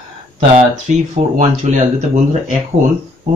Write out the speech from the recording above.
তা 3 4 1 চলে আসবে। তো বন্ধুরা এখন।